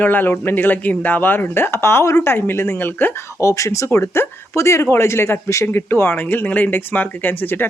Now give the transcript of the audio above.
അലോട്ട്മെൻറ്റുകളൊക്കെ ഉണ്ടാവാറുണ്ട്. അപ്പോൾ ആ ഒരു ടൈമിൽ നിങ്ങൾക്ക് ഓപ്ഷൻസ് കൊടുത്ത് പുതിയൊരു കോളേജിലേക്ക് അഡ്മിഷൻ കിട്ടുവാണെങ്കിൽ നിങ്ങളുടെ ഇൻഡെക്സ് മാർക്കൊക്കെ അനുസരിച്ചിട്ട്.